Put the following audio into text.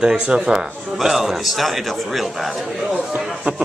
Day so far? Well, it started off real bad.